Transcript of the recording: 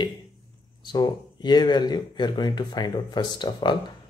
So A value we are going to find out first of all.